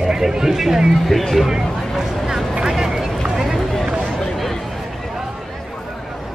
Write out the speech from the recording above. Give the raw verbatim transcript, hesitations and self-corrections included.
Competition Kitchen.